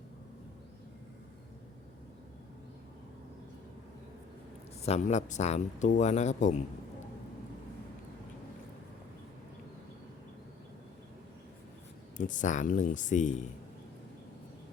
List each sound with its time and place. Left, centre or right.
4.8 s speech: left
12.1 s speech: left